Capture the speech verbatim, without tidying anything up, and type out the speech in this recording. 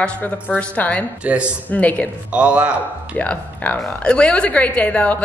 For the first time. Just naked. All out. Yeah, I don't know. It was a great day though.